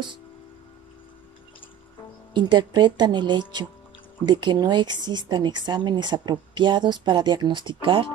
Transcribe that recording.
Interpretan el hecho de que no existan exámenes apropiados para diagnosticar.